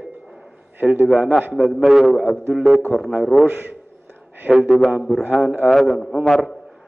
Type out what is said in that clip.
Xildhibaan Axmed Mayow Cabdulle Kornay Ruush, Xildhibaan Burhaan Aadan Cumar.